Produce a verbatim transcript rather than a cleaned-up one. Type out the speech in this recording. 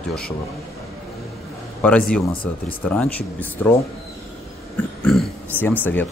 Дешево. Поразил нас этот ресторанчик, бистро. Всем советую.